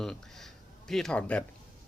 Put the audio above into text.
พี่ถอดแบต